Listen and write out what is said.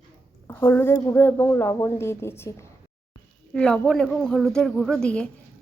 হলুদের গুঁড়ো এবং লবণ দিয়ে দিয়েছি। লবণ এবং হলুদের গুঁড়ো দিয়ে।